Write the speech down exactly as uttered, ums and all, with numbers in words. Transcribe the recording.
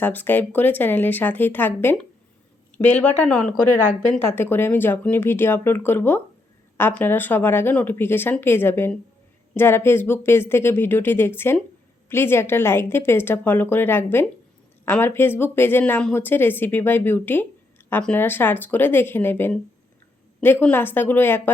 Subscribe করে চ্যানেলের সাথেই থাকবেন, bell button on করে রাখবেন, তাতে করে আমি যখনই ভিডিও আপলোড করব আপনারা সবার আগে নোটিফিকেশান পেয়ে যাবেন। যারা ফেসবুক পেজ থেকে ভিডিওটি দেখছেন, প্লিজ একটা লাইক দিয়ে পেজটা ফলো করে রাখবেন। আমার ফেসবুক পেজের নাম হচ্ছে recipe by beauty, আপনারা সার্চ করে দেখে নেবেন। দেখুন নাস্তাগুলো এক।